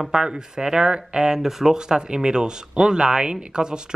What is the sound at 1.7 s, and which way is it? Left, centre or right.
Speech, centre.